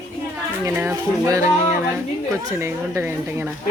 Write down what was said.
ഇങ്ങനെ പൂവ് ഇറങ്ങി ഇങ്ങനെ കൊച്ചിനെയും കൊണ്ടുവരേണ്ട ഇങ്ങനെ.